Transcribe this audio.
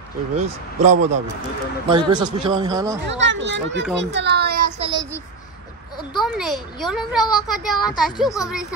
Păi vezi? Bravo, David. Mai vrei să spui ceva, Mihaela? Nu, dar mie nu mi-e frică la aia să le zic. Domne, eu nu vreau acadeaua ta, știu că vrei să